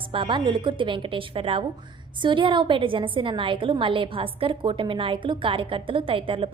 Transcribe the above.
బాబా, నులుకుర్తి వెంకటేశ్వరరావు, సూర్యారావుపేట జనసేన నాయకులు మల్లె భాస్కర్, కూటమి నాయకులు, కార్యకర్తలు తదితరులు.